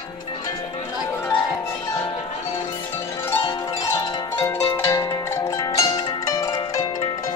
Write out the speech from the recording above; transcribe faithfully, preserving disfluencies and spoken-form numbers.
(no speech)